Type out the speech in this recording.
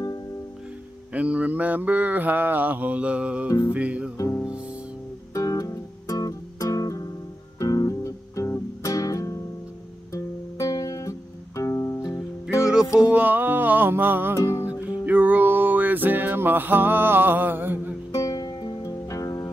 And remember how love feels. Beautiful woman, you're always in my heart.